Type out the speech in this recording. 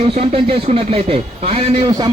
సొంతం చేసుకున్నట్లయితే, ఆయన నీవు.